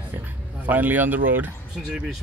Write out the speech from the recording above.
Finally on the road.